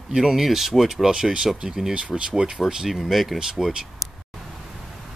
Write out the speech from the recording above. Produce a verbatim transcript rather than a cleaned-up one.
You don't need a switch, but I'll show you something you can use for a switch versus even making a switch.